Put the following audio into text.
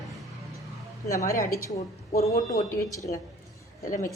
இந்த மாதிரி அடித்து ஒரு ஓட்டு ஓட்டி வச்சுடுங்க. இதில் மிக்ஸ்.